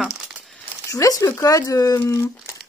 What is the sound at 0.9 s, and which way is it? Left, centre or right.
Speech, left.